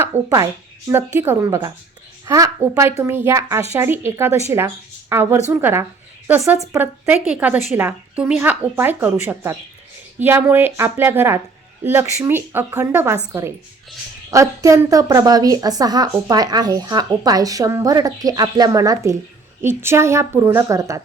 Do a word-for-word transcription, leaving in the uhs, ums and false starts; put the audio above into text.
उपाय नक्की करून बघा. हा उपाय तुम्ही या आषाढी एकादशीला आवर्जून करा. तसंच प्रत्येक एकादशीला तुम्ही हा उपाय करू शकतात. यामुळे आपल्या घरात लक्ष्मी अखंड वास करेल. अत्यंत प्रभावी असा हा उपाय आहे. हा उपाय शंभर टक्के आपल्या मनातील इच्छा ह्या पूर्ण करतात.